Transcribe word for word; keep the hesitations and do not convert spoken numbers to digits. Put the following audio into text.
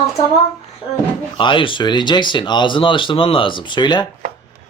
Tamam. Öğrendik. Hayır, söyleyeceksin. Ağzını alıştırman lazım. Söyle.